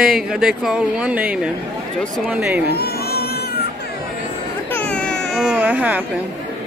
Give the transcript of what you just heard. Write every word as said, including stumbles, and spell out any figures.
They, they call one name, just one name. Oh, what happened?